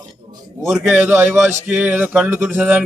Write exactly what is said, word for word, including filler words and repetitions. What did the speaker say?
ఊరికే ఏదో ఐవాష్కి ఏదో కళ్ళు తుడిసేదానికి.